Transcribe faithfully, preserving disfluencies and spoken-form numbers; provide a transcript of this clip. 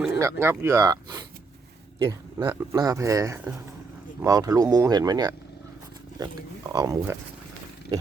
งับงับเหยื่อ นี่หน้าหน้าแพ มองทะลุมุ้งเห็นไหมเนี่ย เดี๋ยวเอาออกมุ้งฮะ